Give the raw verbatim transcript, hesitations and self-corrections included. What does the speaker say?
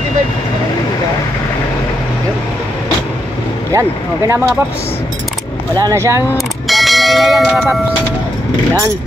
Yan, okay na mga paps. Wala na siyang dating maingay yan mga paps. Yan.